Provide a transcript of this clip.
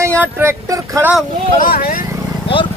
यहाँ ट्रैक्टर खड़ा है और।